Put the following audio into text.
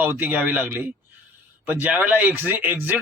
पावती घ्यावी लागली. पण ज्यावेळेला एक्झिट.